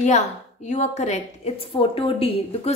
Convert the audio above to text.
Yeah, you are correct. It's photo D because